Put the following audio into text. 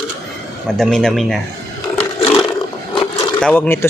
Madami-dami na. Tawag nito.